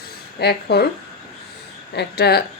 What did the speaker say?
এখন একটা